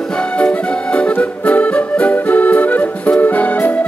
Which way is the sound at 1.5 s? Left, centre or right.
Left.